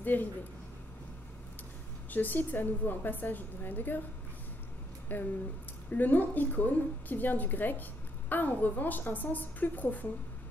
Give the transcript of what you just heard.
Dérivée. Je cite à nouveau un passage de Heidegger. Le nom icône, qui vient du grec, a en revanche un sens plus profond.